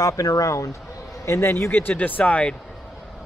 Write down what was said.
Hopping around, and then you get to decide.